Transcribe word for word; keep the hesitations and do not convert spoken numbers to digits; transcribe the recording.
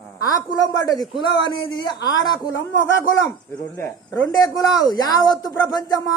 ఆ కులం పడ్డది. కులం అనేది ఆడ కులం, మగ కులం, రెండే రెండే కులాలు. యావత్తు ప్రపంచం.